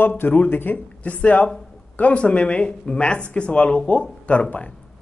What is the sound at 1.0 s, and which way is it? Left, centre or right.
Speech, left.